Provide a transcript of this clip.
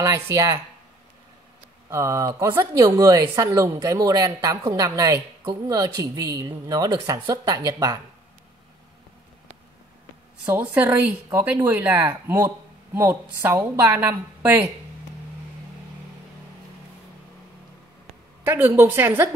Malaysia. Có rất nhiều người săn lùng cái model 805 này cũng chỉ vì nó được sản xuất tại Nhật Bản. Số series có cái đuôi là 11635P. Các đường bông sen rất